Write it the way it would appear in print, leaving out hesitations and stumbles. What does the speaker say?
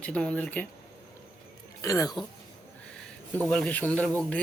তোমাদেরকে। দেখো গোপালকে সন্ধ্যার ভোগ দিয়ে।